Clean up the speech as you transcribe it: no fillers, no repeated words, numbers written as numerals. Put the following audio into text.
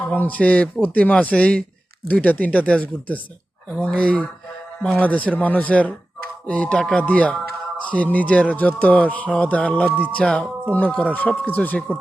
এবং সে প্রতি মাসেই দুইটা তিনটা দেশ ঘুরতেছে এবং এই বাংলাদেশের মানুষের এই টাকা দিয়া সে নিজের যত সদ আহ্লাদ ইচ্ছা পূর্ণ করার সব কিছু সে।